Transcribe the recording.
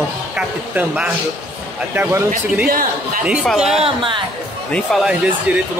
Capitã Marvel. Até agora eu não consigo nem falar. Marvel. Nem falar às vezes direito o